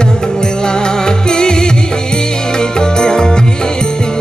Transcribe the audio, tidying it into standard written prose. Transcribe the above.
Lelaki yang ditinggal.